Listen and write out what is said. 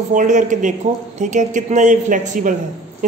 Fold करके देखो, ठीक है, कितना ये फ्लेक्सिबल है।